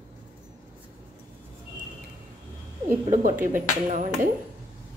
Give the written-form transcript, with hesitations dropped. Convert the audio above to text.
ఇప్పుడు బొట్లు పెట్టుకుందామండి.